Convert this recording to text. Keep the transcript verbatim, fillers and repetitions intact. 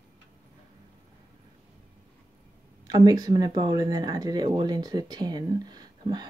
I mixed them in a bowl and then added it all into the tin. I'm